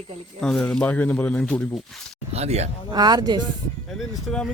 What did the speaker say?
അതെ അതെ, ബാക്കി പിന്നെ പറയില്ല, കൂടി പോകും. RJs. എന്റെ ഇൻസ്റ്റാഗ്രാമിൽ.